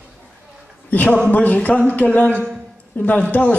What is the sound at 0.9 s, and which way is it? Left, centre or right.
A man's voice, left.